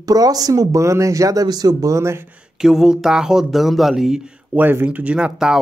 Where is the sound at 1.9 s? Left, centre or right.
Right.